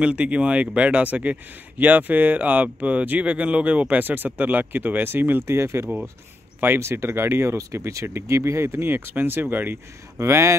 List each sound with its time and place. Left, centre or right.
0.0 s speech: centre; by 10.5 s right